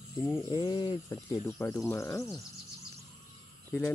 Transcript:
ทีนี้เอ๊ะสังเกตดูไปดูมาอ้าว ทีแรก